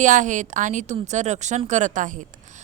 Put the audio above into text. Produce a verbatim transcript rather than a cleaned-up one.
आहेत आणि तुमचं रक्षण करत आहेत.